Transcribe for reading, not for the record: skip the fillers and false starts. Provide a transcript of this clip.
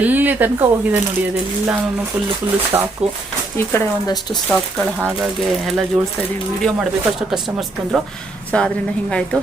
ಎಲ್ಲಿ ತನಕ ಹೋಗಿದೆ ನೋಡಿ, ಅದೆಲ್ಲನೂ full full stock. ಈ ಕಡೆ ಒಂದಷ್ಟು ಸ್ಟಾಕ್ಗಳು ಹಾಗಾಗಿ ಎಲ್ಲ ಜೋಡಿಸ್ತಾ ಇದೀವಿ. ವೀಡಿಯೋ ಮಾಡಬೇಕು, ಅಷ್ಟು ಕಸ್ಟಮರ್ಸ್ ಬಂದರು. ಸೊ ಅದರಿಂದ ಹಿಂಗಾಯಿತು.